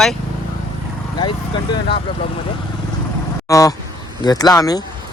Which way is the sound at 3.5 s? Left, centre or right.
Centre.